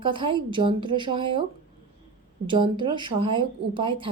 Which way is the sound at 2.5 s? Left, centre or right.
Centre.